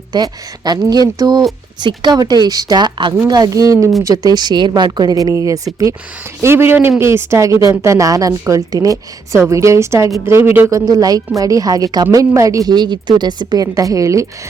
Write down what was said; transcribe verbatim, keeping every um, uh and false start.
ನನಗಂತೂ ಸಿಕ್ಕಾಪಟ್ಟೆ ಇಷ್ಟ. ಹಂಗಾಗಿ ನಿಮ್ಮ ಜೊತೆ ಶೇರ್ ಮಾಡ್ಕೊಂಡಿದ್ದೀನಿ ಈ ರೆಸಿಪಿ. ಈ ವಿಡಿಯೋ ನಿಮಗೆ ಇಷ್ಟ ಆಗಿದೆ ಅಂತ ನಾನು ಅಂದ್ಕೊಳ್ತೀನಿ. ಸೊ ವಿಡಿಯೋ ಇಷ್ಟ ಆಗಿದ್ದರೆ ವಿಡಿಯೋಗೊಂದು ಲೈಕ್ ಮಾಡಿ, ಹಾಗೆ ಕಮೆಂಟ್ ಮಾಡಿ ಹೇಗಿತ್ತು ರೆಸಿಪಿ ಅಂತ ಹೇಳಿ.